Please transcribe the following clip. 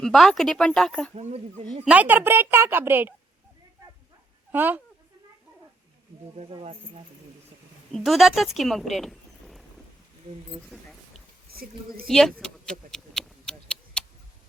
भाकरी पण टाका, नाहीतर ब्रेड टाका, ब्रेड. हा, दुधातच की मग ब्रेड. ये.